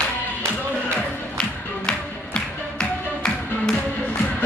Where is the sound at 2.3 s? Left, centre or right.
Centre.